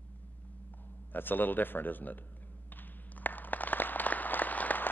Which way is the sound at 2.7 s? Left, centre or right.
Left.